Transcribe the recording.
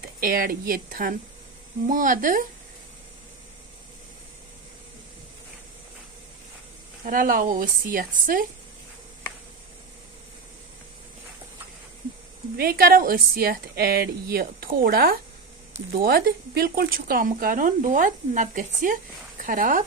ایڈ ییٚتتھن مٲدٕ۔ رلاوو أسۍ یَتھ سۭتۍ۔ بیٚیہِ کَرو أسۍ یَتھ ایڈ یہِ تھوڑا دۄد، بالکل چھُ کم کَرُن دۄد، نَتہٕ گژھِ یہِ خراب۔